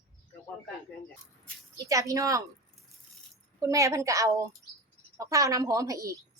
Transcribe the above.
ก็บ่เป็นกัน อีจ้าพี่น้อง คุณแม่เพิ่นก็เอามะพร้าวน้ำหอมให้อีก